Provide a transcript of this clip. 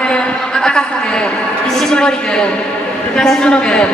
君、赤瀬君、西森君、東野君。